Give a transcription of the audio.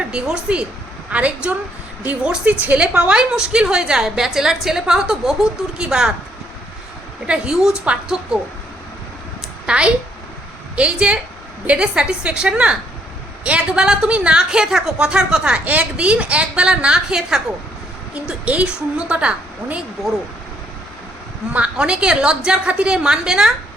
ডিভোর্সির আরেকজন ডিভোর্সি ছেলে পাওয়াই মুশকিল হয়ে যায়, ব্যাচেলার ছেলে পাওয়া তো বহুত দূর কি বাত। এটা হিউজ পার্থক্য। তাই এই যে বেডের স্যাটিসফ্যাকশন না, একবেলা তুমি না খেয়ে থাকো, কথার কথা, একদিন একবেলা না খেয়ে থাকো, কিন্তু এই শূন্যতাটা অনেক বড়। অনেকে লজ্জার খাতিরে মানবে না।